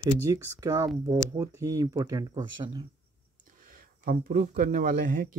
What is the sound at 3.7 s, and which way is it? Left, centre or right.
Speech, right.